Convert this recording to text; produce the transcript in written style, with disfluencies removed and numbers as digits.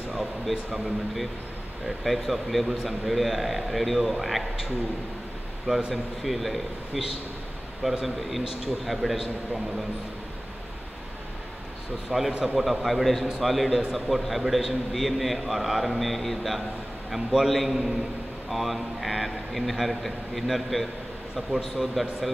Of base complementary types of labels and radioactive fluorescent fish fluorescent in situ hybridization chromosomes. So solid support of hybridization, solid support hybridization, DNA or RNA is the emboling on an inert support so that cell.